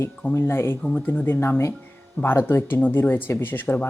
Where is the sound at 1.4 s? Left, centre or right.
Left.